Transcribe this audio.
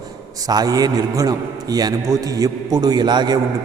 సాయే నిర్గుణం. ఈ అనుభూతి ఎప్పుడు ఇలాగే ఉండి.